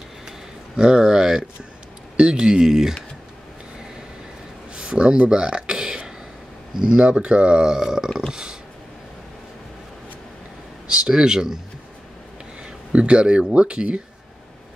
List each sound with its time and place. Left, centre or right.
0.7 s speech: centre
4.7 s a sound: centre
6.8 s speech: centre
8.3 s burping: centre
10.9 s speech: centre
12.9 s speech: right